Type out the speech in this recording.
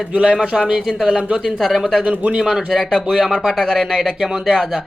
জুলাই মাসে আমি চিন্তা করলাম যতীন স্যারের মতো একজন গুণী মানুষের একটা বই আমার পাঠাগারে না, এটা কেমন দেওয়া যায়।